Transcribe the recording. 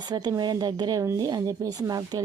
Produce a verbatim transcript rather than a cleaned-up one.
Saraswati madam దగ్గరే ఉంది అని చెప్పేసి మాకు తెలుసు.